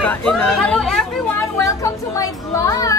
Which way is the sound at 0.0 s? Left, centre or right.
Centre.